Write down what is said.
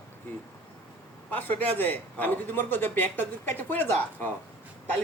কি? 500 টাকা যে আমি যদি মনে করি যে ব্যাগটা যদি কাটে পড়ে যা, হ্যাঁ। তাহলে।